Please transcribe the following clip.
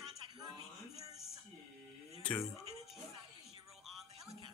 Two.